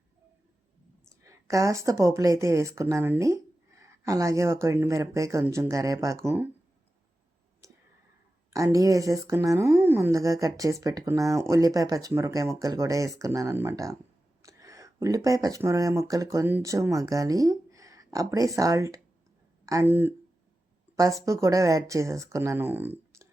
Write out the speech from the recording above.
కాస్త పోపులు అయితే వేసుకున్నానండి. అలాగే ఒక ఎండుమిరపకాయ, కొంచెం కరివేపాకు అన్నీ వేసేసుకున్నాను. ముందుగా కట్ చేసి పెట్టుకున్న ఉల్లిపాయ పచ్చిమిరపకాయ ముక్కలు కూడా వేసుకున్నాను అనమాట. ఉల్లిపాయ పచ్చిమిరపకాయ ముక్కలు కొంచెం మగ్గాలి. అప్పుడే సాల్ట్ అండ్ పసుపు కూడా యాడ్ చేసేసుకున్నాను.